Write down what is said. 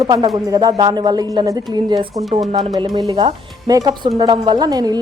పండగ ఉంది కదా, దానివల్ల ఇల్లు అనేది క్లీన్ చేసుకుంటూ ఉన్నాను మెల్లిమెల్లిగా. మేకప్స్ ఉండడం వల్ల నేను ఇల్లు